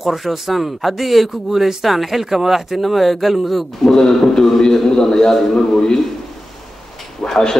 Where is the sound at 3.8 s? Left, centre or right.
Centre.